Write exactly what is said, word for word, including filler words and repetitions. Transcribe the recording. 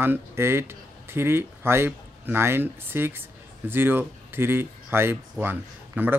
One eight three five nine six zero three five one নাম্বারটা।